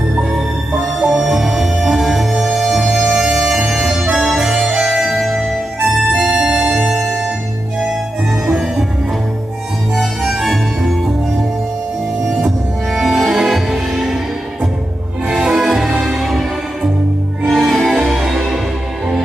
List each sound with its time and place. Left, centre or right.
0.3 s music: centre
2.8 s music: right
3.8 s music: centre
6.2 s organ: centre
6.7 s music: centre
9.9 s music: centre
12.2 s music: centre
15.3 s music: centre